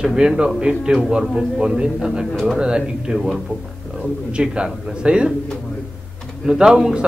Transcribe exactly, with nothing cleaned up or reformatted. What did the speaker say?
Window active workbook باندې هغه کړئ. وره دا active workbook check on کړئ، صحیح ده. نو دا موږ.